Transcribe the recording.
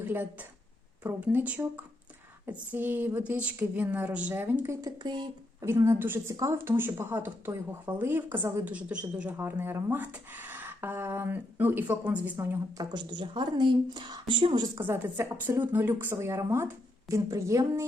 Вигляд пробничок цієї водички, він рожевенький такий. Він мене дуже цікавив, тому що багато хто його хвалив, казали, дуже-дуже-дуже гарний аромат. Ну і флакон, звісно, у нього також дуже гарний. Що я можу сказати? Це абсолютно люксовий аромат, він приємний.